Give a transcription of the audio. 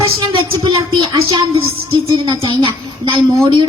പ്രശ്നം വെച്ച് പുലർത്തി അശാന്തി സൃഷ്ടിച്ചിരുന്ന ചൈന. എന്നാൽ മോഡിയുടെ